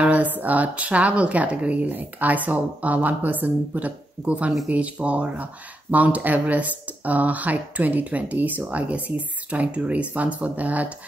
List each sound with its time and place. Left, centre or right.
0.0 s speech: right